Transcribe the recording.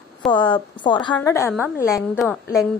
400 mm length.